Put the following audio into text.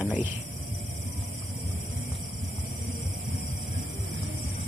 Ih.